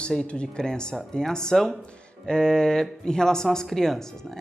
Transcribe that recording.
Conceito de crença em ação em relação às crianças, né?